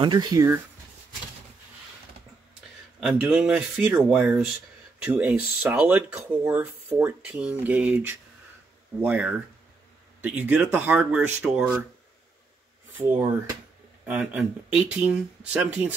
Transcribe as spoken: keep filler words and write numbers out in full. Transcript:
Under here, I'm doing my feeder wires to a solid core fourteen gauge wire that you get at the hardware store for uh, eighteen, seventeen.